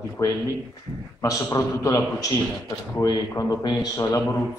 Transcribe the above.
Di quelli, ma soprattutto la cucina, per cui quando penso all'Abruzzo.